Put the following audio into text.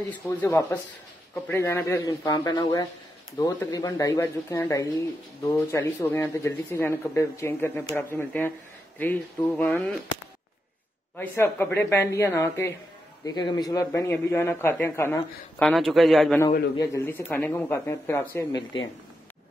School से वापस कपड़े जाना भी यूनिफॉर्म पहना हुआ है। 2 तकरीबन 2:30 बज चुके हैं, 2:30 2:40 हो गए हैं। तो जल्दी से जाना कपड़े चेंज करते हैं, फिर आपसे मिलते हैं। 3 2 1। भाई साहब कपड़े पहन लिया नहा के, देखेगा मिशोल पहनी। अभी जो है ना खाते हैं खाना, खाना चुका है जी आज बना हुआ लोबिया। जल्दी से खाने को मुकाते हैं, फिर आपसे मिलते हैं।